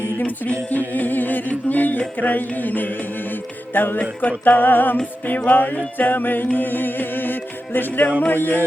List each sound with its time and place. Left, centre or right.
0.2 s music: left
3.9 s music: left